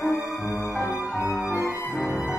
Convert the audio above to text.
(no speech)